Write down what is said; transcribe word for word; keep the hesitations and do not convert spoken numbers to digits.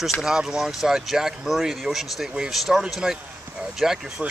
Tristan Hobbs alongside Jack Murray, the Ocean State Waves starter tonight. Uh, Jack, your first.